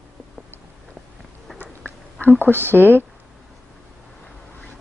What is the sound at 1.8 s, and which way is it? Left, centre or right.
Whispering, left.